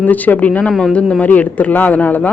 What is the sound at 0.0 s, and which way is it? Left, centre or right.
A woman's voice, left.